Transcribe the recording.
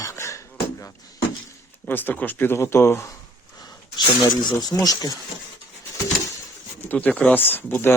Ось також підготовив, ще нарізав смужки. Тут якраз буде.